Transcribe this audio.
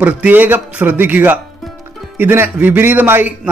പ്രത്യേകം ശ്രദ്ധിക്കുക. ഇതിന് വിപരീതമായി